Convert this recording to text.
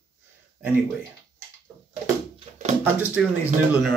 Anyway, I'm just doing these noodling.